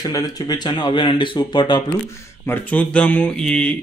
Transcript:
అయితే చూపించాను, అవేనండి సూపర్ టాప్లు. మరి చూద్దాము ఈ.